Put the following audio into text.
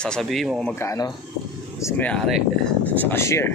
Sasabihin mo kung magkano sa may-ari, sa cashier.